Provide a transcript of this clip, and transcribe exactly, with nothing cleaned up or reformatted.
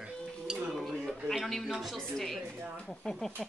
Little Leah. I don't even know if she'll stay.